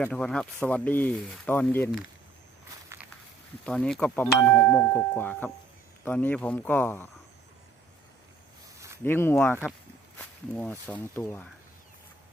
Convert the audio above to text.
อนทุกคนครับ สวัสดีตอนเย็น ตอนนี้ก็ประมาณ6 โมงกว่าๆครับ ตอนนี้ผมก็ เลี้ยงงัวครับ งัวสองตัว